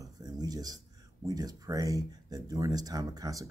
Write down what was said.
And we just pray that during this time of consecration,